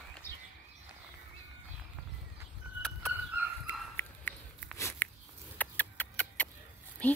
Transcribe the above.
මේ.